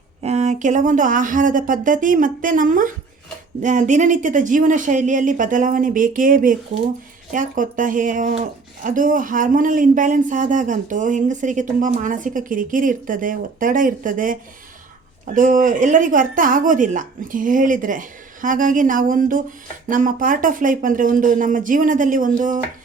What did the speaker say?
ಕೆಲವೊಂದು ಆಹಾರದ ಪದ್ಧತಿ ಮತ್ತು ನಮ್ಮ ದಿನನಿತ್ಯದ ಜೀವನ ಶೈಲಿಯಲ್ಲಿ ಬದಲಾವಣೆ ಬೇಕೇ ಬೇಕು. ಯಾಕೆ ಗೊತ್ತಾ? ಅದು ಹಾರ್ಮೋನಲ್ ಇನ್ಬ್ಯಾಲೆನ್ಸ್ ಆದಾಗಂತೂ ಹೆಂಗಸರಿಗೆ ತುಂಬ ಮಾನಸಿಕ ಕಿರಿಕಿರಿ ಇರ್ತದೆ, ಒತ್ತಡ ಇರ್ತದೆ. ಅದು ಎಲ್ಲರಿಗೂ ಅರ್ಥ ಆಗೋದಿಲ್ಲ ಹೇಳಿದರೆ. ಹಾಗಾಗಿ ನಾವೊಂದು ನಮ್ಮ part of life ಅಂದರೆ ಒಂದು ನಮ್ಮ ಜೀವನದಲ್ಲಿ ಒಂದು.